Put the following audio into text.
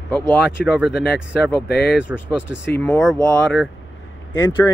But watch it over the next several days. We're supposed to see more water entering.